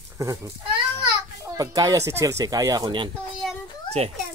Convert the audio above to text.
Pag kaya si Chelsea, kaya ko niyan. Che.